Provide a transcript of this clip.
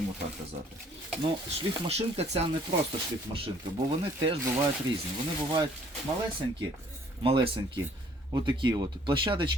Так казати. Ну, шліфмашинка ця не просто шліфмашинка, бо вони теж бувають різні. Вони бувають малесенькі, малесенькі, отакі от площадочки.